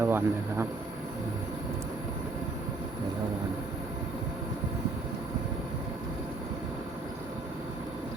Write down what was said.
วันนะครับ แต่ละวัน